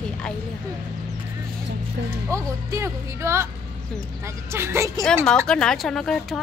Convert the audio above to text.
Thì ai liền. Ô, của tiên là của hí đó. Em máu có nói cho nó có cho.